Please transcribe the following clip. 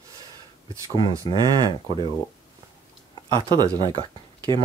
打ち込むんですね、これを。あ、ただじゃないか。桂馬。